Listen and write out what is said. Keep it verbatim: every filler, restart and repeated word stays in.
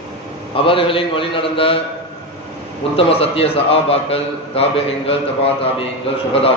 அவர்களின் வழிநடந்த உத்தம சத்திய சஹாபாக்கள், தாபிஈன்கள், தபா தாபிஈன்கள், சுகதா.